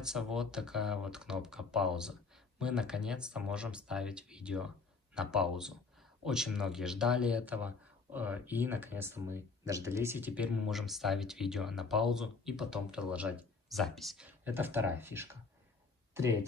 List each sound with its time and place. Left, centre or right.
0.0 s speech: centre